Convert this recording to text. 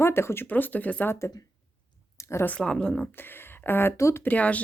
Хочу просто в'язати розслаблено. Тут пряжа.